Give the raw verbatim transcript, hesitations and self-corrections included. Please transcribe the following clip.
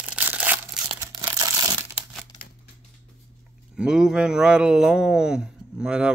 Moving right along. Might have